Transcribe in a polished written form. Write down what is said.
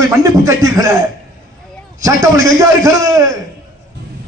மன்னிப்பு கேட்டீர்களே, சட்டம் எங்கே இருக்கிறது?